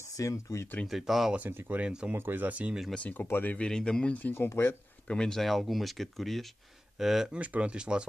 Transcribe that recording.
130 e tal, ou 140, uma coisa assim, mesmo assim, como podem ver, ainda muito incompleto, pelo menos em algumas categorias. Mas pronto, isto lá se